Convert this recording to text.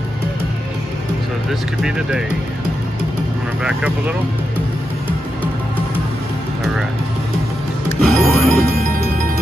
So this could be the day. I'm gonna back up a little. All right.